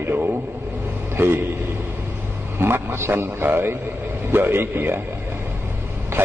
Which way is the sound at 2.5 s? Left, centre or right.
Right.